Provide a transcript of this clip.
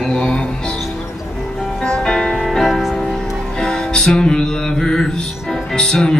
Lost. Some are lovers, some